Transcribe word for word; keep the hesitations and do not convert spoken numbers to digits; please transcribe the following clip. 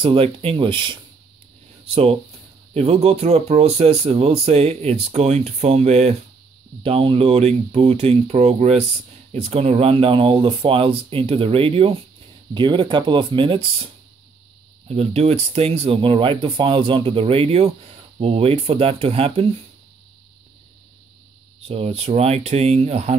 Select English. So it will go through a process. It will say it's going to firmware downloading, booting progress. It's gonna run down all the files into the radio. Give it a couple of minutes. It will do its things. I'm gonna write the files onto the radio. We'll wait for that to happen. So it's writing a hundred.